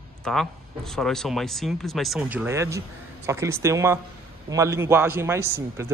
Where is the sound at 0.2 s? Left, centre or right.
Centre.